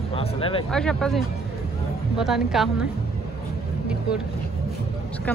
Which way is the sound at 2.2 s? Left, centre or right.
Centre.